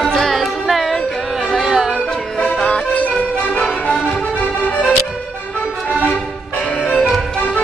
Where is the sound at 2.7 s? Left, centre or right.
Left.